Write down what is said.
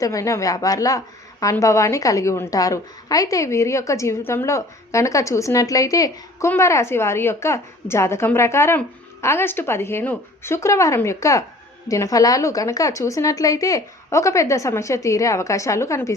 వ్యాపారుల అనుభవాన్ని కలిగి ఉంటారు. అయితే వీరి యొక్క జీవితంలో కనుక చూసినట్లయితే కుంభరాశి వారి యొక్క జాతకం ప్రకారం ఆగస్టు 15 శుక్రవారం యొక్క దినఫలాలు కనుక చూసినట్లయితే ఒక పెద్ద సమస్య తీరే అవకాశాలు కనిపిస్తాయి.